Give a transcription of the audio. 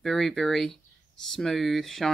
Very, very smooth, shiny.